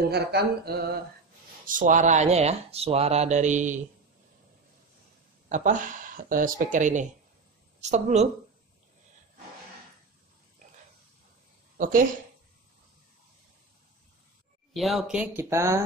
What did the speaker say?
Dengarkan suaranya ya, suara dari apa speaker ini. Stop dulu. Oke. Ya, oke, kita